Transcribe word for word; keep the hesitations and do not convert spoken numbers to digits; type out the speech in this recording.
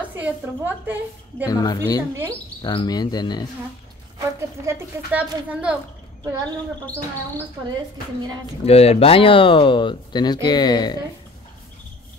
Sí, hay otro bote de, de marfil, marfil también. También tenés. Ajá. Porque fíjate que estaba pensando pegarle un repasón a unas paredes que se miran así como. Lo del baño tenés que... Este.